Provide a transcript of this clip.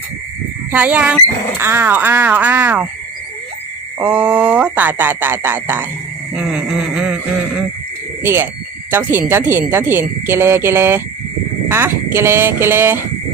เช้ายัง อ้าวอ้าวอ้าว โอ้ตายตายตายตายตาย นี่ไงเจ้าถิ่นเจ้าถิ่นเจ้าถิ่นเกเรเกเร ฮะเกเรเกเร